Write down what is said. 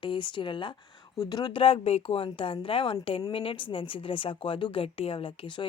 Taste ಇರಲ್ಲ. ಉದ್ರುದ್ರಾಗಿ ಬೇಕು ಅಂತ ಅಂದರೆ ಒಂದು 10 ಮಿನಿಟ್ಸ್ ನೆನೆಸಿದ್ರೆ ಸಾಕು, ಅದು ಗಟ್ಟಿ ಅವಲಕ್ಕಿ. ಸೊ.